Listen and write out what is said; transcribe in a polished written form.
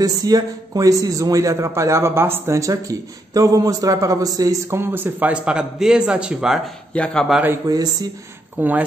Acontecia com esse zoom, ele atrapalhava bastante aqui. Então eu vou mostrar para vocês como você faz para desativar e acabar aí com